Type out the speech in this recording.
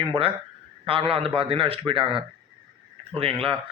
போல் நார்மலாக வந்து பார்த்தீங்கன்னா வச்சுட்டு போயிட்டாங்க. ஓகேங்களா?